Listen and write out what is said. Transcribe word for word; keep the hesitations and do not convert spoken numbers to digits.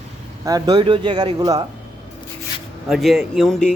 ডইডো যে গাড়িগুলা, যে ইউন্ডি।